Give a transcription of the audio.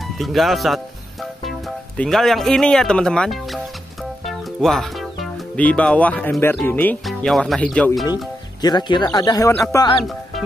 Tinggal yang ini ya teman-teman. Wah, di bawah ember ini yang warna hijau ini kira-kira ada hewan apaan?